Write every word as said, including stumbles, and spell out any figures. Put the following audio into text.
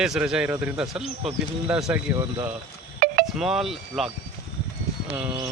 ರಜೆ ಇರೋದ್ರಿಂದ ಸ್ವಲ್ಪ ಬಿಂದಾಸಾಗಿ ಒಂದು ಸ್ಮಾಲ್ ವ್ಲಾಗ್.